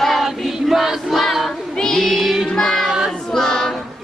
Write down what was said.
Відьма зла, відьма зла.